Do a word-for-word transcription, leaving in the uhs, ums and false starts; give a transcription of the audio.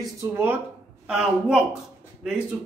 Used to what? Uh, work. They used to.